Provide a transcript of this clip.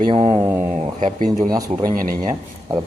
ஹாப்பின்னு சொல்லி தான் சொல்கிறீங்க நீங்கள். அதை.